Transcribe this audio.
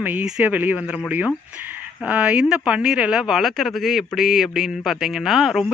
நம்ம ஈஸியாக வெளியே வந்துட முடியும். இந்த பன்னீர் இலை வளர்க்குறதுக்கு எப்படி அப்படின்னு பார்த்தீங்கன்னா ரொம்ப